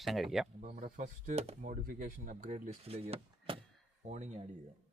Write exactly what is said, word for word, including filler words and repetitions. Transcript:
ഭക്ഷണം കഴിക്കാം. അപ്പോൾ നമ്മുടെ first modification upgrade ലിസ്റ്റിലേക്ക് ഓണിങ് ആഡ് ചെയ്യുക.